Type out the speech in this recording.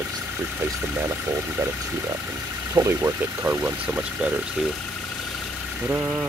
I just replaced the manifold and got a tune-up, and totally worth it. Car runs so much better too. But